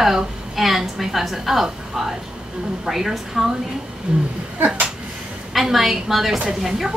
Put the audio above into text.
And my father said, "Oh God, a writer's colony?" And my mother said to him, "Your